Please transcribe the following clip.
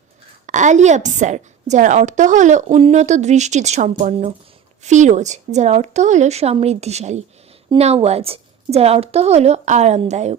আলী আফসার, যার অর্থ হলো উন্নত দৃষ্টি সম্পন্ন। ফিরোজ, যার অর্থ হলো সমৃদ্ধিশালী। নওয়াজ, যার অর্থ হলো আরামদায়ক।